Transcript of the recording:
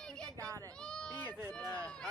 I think I got it. He is it.